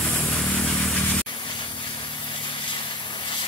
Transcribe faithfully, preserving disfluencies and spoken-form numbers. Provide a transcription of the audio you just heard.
(no speech)